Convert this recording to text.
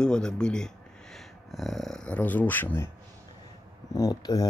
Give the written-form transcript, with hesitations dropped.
Вывода были разрушены. Ну, вот,